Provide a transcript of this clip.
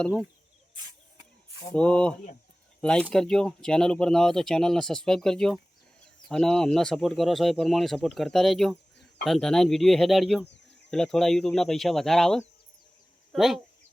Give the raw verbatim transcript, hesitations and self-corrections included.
તો લાઈક કરજો, ચેનલ ઉપર ન હોય તો ચેનલને સબસ્ક્રાઈબ કરજો અને અમને સપોર્ટ કરો છો એ પ્રમાણે સપોર્ટ કરતા રહેજો. ધન ધનાઈને વિડીયો હેડાડજો, એટલે થોડા યુટ્યુબના પૈસા વધારે આવે નહીં.